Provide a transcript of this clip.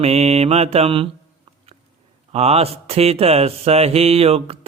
मे मतम्। आस्थितः स हि।